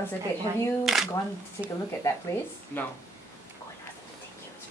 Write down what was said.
One second. Have you gone to take a look at that place? No. Go and ask them to take you. It's